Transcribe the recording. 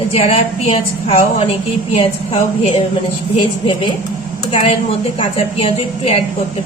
যারা পেঁয়াজ খাও, অনেকেই পেঁয়াজ খাও মানে ভেজ ভেবে, তো তারা এর মধ্যে কাঁচা পেঁয়াজও একটু অ্যাড করতে।